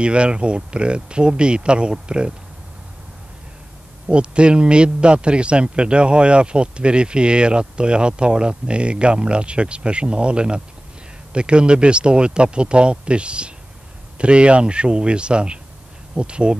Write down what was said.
Hårt bröd, två bitar hårt bröd. Och till middag till exempel, det har jag fått verifierat och jag har talat med gamla kökspersonalen att det kunde bestå av potatis, tre ansjovisar och två.